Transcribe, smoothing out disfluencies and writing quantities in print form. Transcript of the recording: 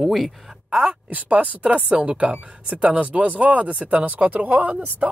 Ui, A espaço tração do carro. Se está nas duas rodas, se está nas quatro rodas, tal.